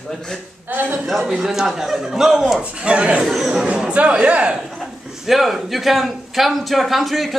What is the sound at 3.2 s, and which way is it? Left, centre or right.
Speech, centre.